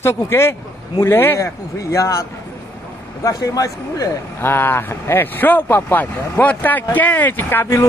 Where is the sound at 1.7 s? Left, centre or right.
Left.